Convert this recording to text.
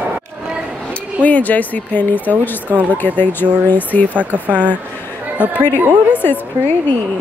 We in JCPenney, so we're just gonna look at their jewelry and see if I can find a pretty. Oh, this is pretty.